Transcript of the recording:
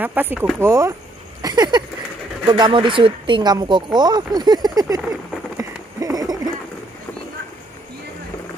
Apa sih Koko? Kok nggak mau di syuting kamu, Koko?